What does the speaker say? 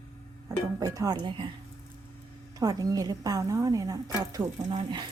เอาลงไปทอดเลยค่ะ ทอดอย่างนี้หรือเปล่าเนาะเนี่ยเนาะทอดถูกมาเนาะเนี่ย